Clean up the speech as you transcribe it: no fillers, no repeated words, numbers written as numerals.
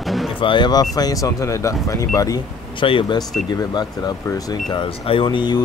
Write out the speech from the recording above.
If I ever find something like that for anybody, try your best to give it back to that person, because I only